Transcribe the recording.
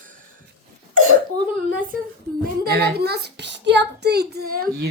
Oğlum nasıl Mendel abi nasıl pişti yaptıydım.